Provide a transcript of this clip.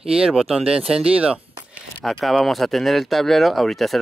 Y el botón de encendido. Acá vamos a tener el tablero, ahorita se